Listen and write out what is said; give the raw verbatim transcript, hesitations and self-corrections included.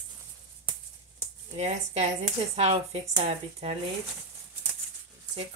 Yes guys, this is how we fix our bitter leaf. Take